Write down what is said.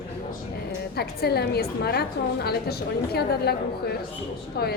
Tak, celem jest maraton, ale też olimpiada dla głuchych. To